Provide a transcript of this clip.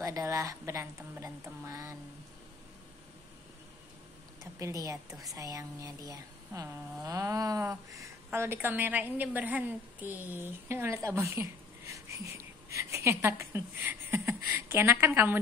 Adalah berantem-beranteman. Tapi lihat tuh sayangnya dia. Oh, kalau di kamera ini dia berhenti. Lihat abangnya. Keenakan. Keenakan kamu.